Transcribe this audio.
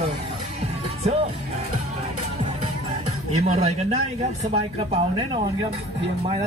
เชิญ อิ่มอร่อยกันได้ครับสบายกระเป๋าแน่นอนครับเพียงไม้ละ